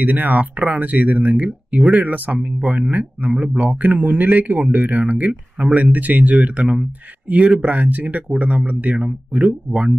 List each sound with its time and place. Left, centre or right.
0.0 s speech: right